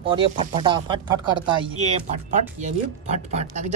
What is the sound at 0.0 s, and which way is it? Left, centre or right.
A woman's voice, centre.